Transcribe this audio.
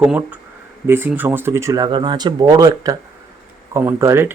Commode, basin সমস্ত কিছু লাগানো আছে। বড় একটা কমন টয়লেট।